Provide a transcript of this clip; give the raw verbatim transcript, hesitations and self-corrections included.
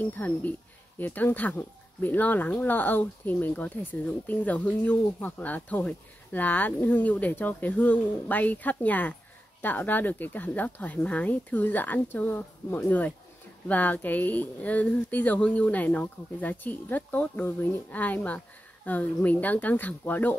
Tinh thần bị căng thẳng, bị lo lắng, lo âu thì mình có thể sử dụng tinh dầu hương nhu hoặc là thổi lá hương nhu để cho cái hương bay khắp nhà, tạo ra được cái cảm giác thoải mái, thư giãn cho mọi người. Và cái uh, tinh dầu hương nhu này nó có cái giá trị rất tốt đối với những ai mà uh, mình đang căng thẳng quá độ.